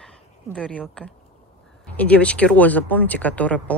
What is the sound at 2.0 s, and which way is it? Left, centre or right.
Speech, centre.